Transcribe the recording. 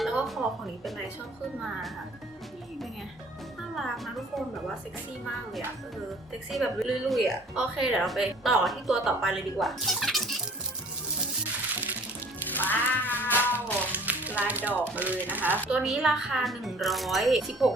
แล้วก็คอของนี้เป็นลายชอบขึ้นมาค่ะนี่เป็นไง น่ารักนะทุกคนแบบว่าเซ็กซี่มากเลยอะเออเซ็กซี่แบบลุยๆอะโอเคเดี๋ยวเราไปต่อที่ตัวต่อไปเลยดีกว่า ว้าวลายดอกมาเลยนะคะ ตัวนี้ราคา 116